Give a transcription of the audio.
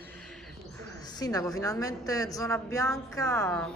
Sindaco, finalmente zona bianca.